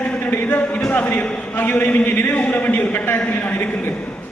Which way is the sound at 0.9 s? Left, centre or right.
Left.